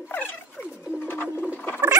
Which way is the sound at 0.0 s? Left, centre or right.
Centre.